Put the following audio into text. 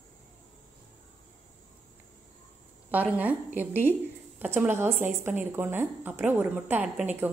பாருங்கள் எப்படி பச்சை மிளகாவை ஸ்லைஸ் பண்ணியிருக்கோன்னு. அப்புறம் ஒரு முட்டை ஆட் பண்ணிக்கோங்க.